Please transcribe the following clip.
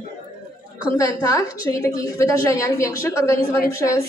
Konwentach, czyli takich wydarzeniach większych organizowanych przez